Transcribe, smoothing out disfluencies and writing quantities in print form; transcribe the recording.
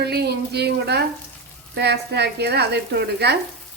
ഉള്ളി ഇഞ്ചിയും കൂടെ പേസ്റ്റ് ആക്കിയത് അതിട്ട് കൊടുക്കാം.